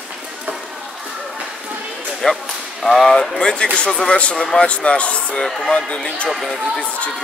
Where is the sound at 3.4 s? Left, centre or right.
Left.